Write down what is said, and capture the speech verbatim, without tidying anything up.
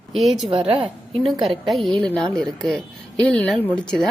Age வர இன்னும் கரெக்டாக ஏழு நாள் இருக்குது. ஏழு நாள் முடிச்சு தான்.